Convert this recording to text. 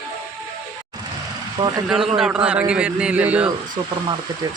കോട്ടയ്ക്കൽ പോയപ്പോൾ അവിടെ വലിയൊരു സൂപ്പർ മാർക്കറ്റ്.